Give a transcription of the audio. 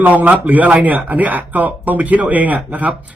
รองรับหรืออะไรเนี่ย อันนี้ก็ต้องไปคิดเอาเองอะนะครับ